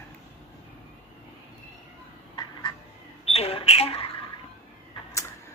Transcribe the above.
ठीक है।